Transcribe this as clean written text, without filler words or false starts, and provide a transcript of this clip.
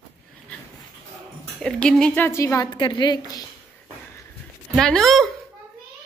और गिन्नी चाची बात कर रहे हैं। नानू।